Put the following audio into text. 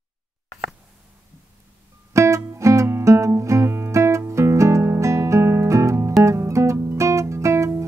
(no speech)